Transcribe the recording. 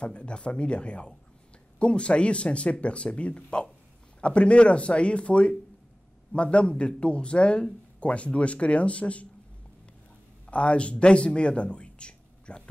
Da família real. Como sair sem ser percebido? Bom, a primeira a sair foi Madame de Tourzel, com as duas crianças, às 10:30 da noite. Já.